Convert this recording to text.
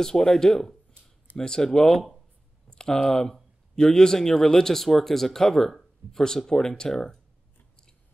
Is what I do. And they said, well, you're using your religious work as a cover for supporting terror.